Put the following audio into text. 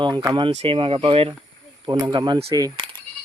Ang kamansi mga kapower, punong kamansi.